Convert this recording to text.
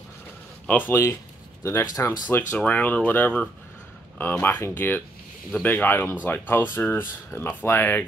Hopefully, the next time Slick's around or whatever, I can get the big items like posters and my flag.